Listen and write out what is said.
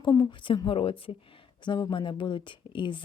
В цьому році. Знову в мене будуть із